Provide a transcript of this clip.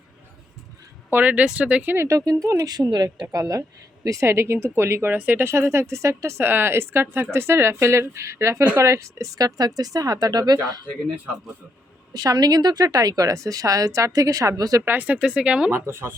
পরের ড্রেসটা দেখেন, এটাও কিন্তু অনেক সুন্দর একটা কালার, দুই সাইডে কিন্তু কলি করা আছে। এটার সাথে থাকতেছে একটা স্কার্ট থাকতেছে, র্যাফেল করা স্কার্ট থাকতেছে, হাতাটা হবে 4 থেকে নিয়ে 7 বছর। সামনে কিন্তু একটা টাই করা আছে। 4 থেকে 7 বছর। প্রাইস থাকতেছে কেমন? মাত্র 700।